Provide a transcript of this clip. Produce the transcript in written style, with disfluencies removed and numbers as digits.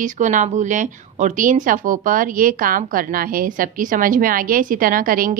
चीज़ को ना भूलें और 3 सफ़ों पर ये काम करना है। सबकी समझ में आ गया? इसी तरह करेंगे।